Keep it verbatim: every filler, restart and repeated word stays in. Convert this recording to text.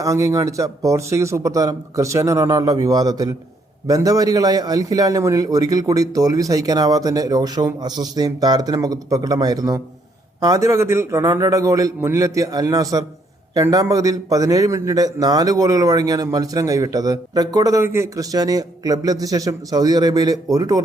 ആംഗ്യം കാണിച്ച Portuguese super താരം ക്രിസ്ത്യാനോ റൊണാൾഡോ വിവാദത്തിൽ. ബദ്ധവൈരികളായ അൽ ഹിലാലിന് മുന്നിൽ ഒരിക്കൽ കൂടി തോൽവി സഹിക്കാനാവാത്തതിന്റെ രോഷവും അസ്വസ്ഥതയും താരത്തിന്റെ മുഖത്ത് പ്രകടമായിരുന്നു. ആദ്യ പകുതിയിൽ റൊണാൾഡോയുടെ ഗോളിൽ മുന്നിലെത്തിയ അൽ നാസർ രണ്ടാം പകുതിയിൽ പതിനേഴ് മിനിറ്റിനിടെ നാല് ഗോളുകൾ വഴങ്ങിയാണ് മത്സരം കൈവിട്ടത്. റെക്കോർഡ് തുകയ്ക്ക് ക്രിസ്ത്യാനോയെ ക്ലബിലെത്തിയ ശേഷം സൗദി അറേബ്യയിലെ ഒരു.